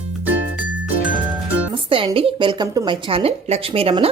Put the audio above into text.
నమస్తే అండి, welcome to my channel Lakshmi Ramana.